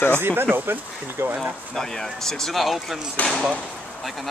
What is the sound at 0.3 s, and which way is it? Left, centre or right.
Speech, right.